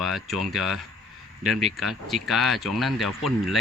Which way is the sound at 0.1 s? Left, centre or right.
Centre.